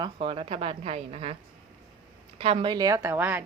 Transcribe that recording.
ขอรัฐบาลไทยนะคะ ทำไว้แล้วแต่ว่า